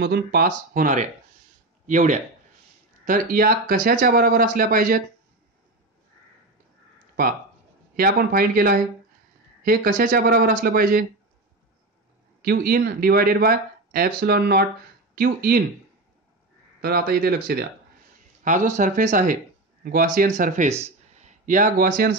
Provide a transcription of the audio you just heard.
मधून पास होणाऱ्या एवढ्या, तर या कशाच्या बरोबर असल्या पाहिजेत? पहा, हे आपण फाइंड केलं आहे. हे कशाच्या बरोबर असलं पाहिजे? Q in divided by epsilon naught. Q in, तर आता इथे लक्ष द्या, हा जो सरफेस आहे, गॉसियन सरफेस, या गॉसियन.